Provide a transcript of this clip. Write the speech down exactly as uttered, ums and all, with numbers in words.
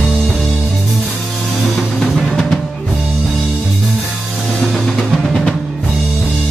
(no speech)